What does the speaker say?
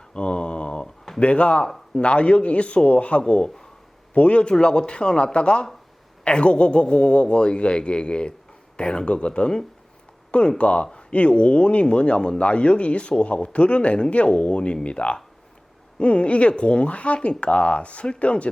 내가 나 여기 있어 하고 보여주려고 태어났다가 에고고고고고고 이게 되는 거거든. 그러니까 이 오온이 뭐냐면 나 여기 있어 하고 드러내는 게 오온입니다. 이게 공하니까 쓸데없는.